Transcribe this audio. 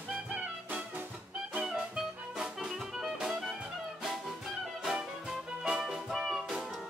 (no speech)